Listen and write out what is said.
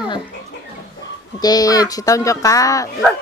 Chị tao cho cá.